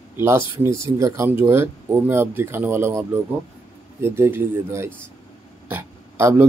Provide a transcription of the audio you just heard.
Last finishing का काम जो है वो मैं अब दिखाने वाला हूँ आप लोगों को। ये देख लीजिए गाइस, आप लोग।